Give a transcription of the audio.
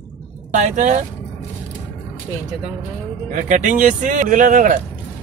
అయితే ఏం చేద్దాం? ఇక్కడ కటింగ్ చేసి వదిలేదు ఇక్కడ.